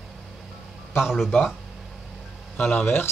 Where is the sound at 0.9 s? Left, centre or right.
Centre.